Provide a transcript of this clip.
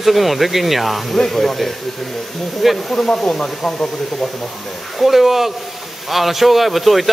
速もできんや。ブレーキがね、ついてもうほんまに車と同じ感覚で飛ばせますね。これは障害物置いた。